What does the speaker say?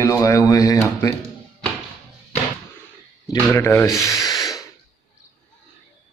लोग आए हुए हैं यहाँ पे। ये मेरा टेरेस।